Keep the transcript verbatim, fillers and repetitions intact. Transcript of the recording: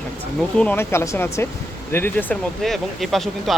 থাকছে। নতুন অনেক কালেকশন আছে রেডি ড্রেসের মধ্যে এবং এই পাশেও কিন্তু।